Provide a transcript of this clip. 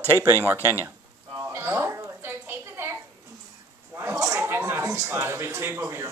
Tape anymore, can you? No? Is there tape in there? Why is my head not There'll be tape over your.